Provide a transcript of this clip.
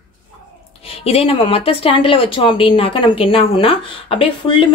இதே நம்ம மற்ற ஸ்டாண்டில் வச்சோம் அப்படின்னாக்கா நமக்கு என்ன ஆகும்னா அப்படியே ஃபுல்லுமே.